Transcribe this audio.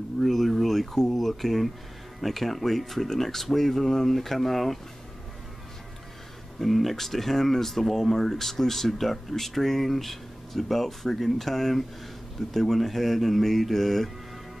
Really, really cool looking. And I can't wait for the next wave of them to come out. And next to him is the Walmart exclusive Doctor Strange. It's about friggin' time that they went ahead and made a